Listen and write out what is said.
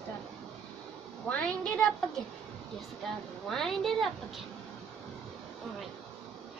Gotta wind it up again. Just gotta wind it up again. Alright.